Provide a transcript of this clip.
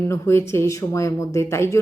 হয়েছে এই সময়ের মধ্যে, তাই জন্য।